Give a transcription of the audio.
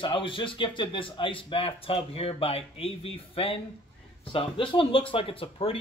So I was just gifted this ice bath tub here by AVFEN. So this one looks like it's a pretty